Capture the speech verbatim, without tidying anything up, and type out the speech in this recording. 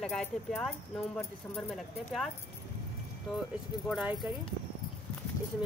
लगाए थे प्याज, नवंबर दिसंबर में लगते हैं प्याज। तो इसकी गोड़ाई करी, इसमें।